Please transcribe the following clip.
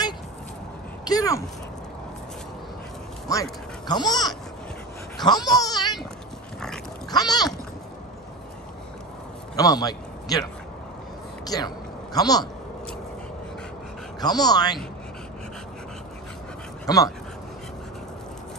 Mike. Get him. Mike, come on. Come on. Come on. Come on, Mike. Get him. Get him. Come on. Come on. Come on.